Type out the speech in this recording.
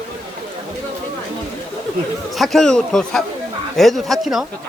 삭혀도 더 애도 삭히나?